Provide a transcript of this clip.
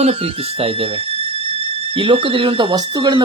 ಪ್ರೀತಿಸ್ತಾ ಇದ್ದೇವೆ? ಈ ಲೋಕದಲ್ಲಿರುವಂತಹ ವಸ್ತುಗಳನ್ನು.